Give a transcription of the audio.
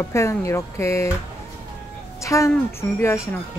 옆에는 이렇게 찬 준비하시는